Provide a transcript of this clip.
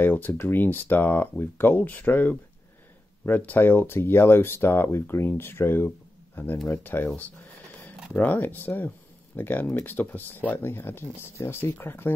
Tail to green star with gold strobe, red tail to yellow star with green strobe, and then red tails. Right, so again mixed up slightly. Did I see crackling?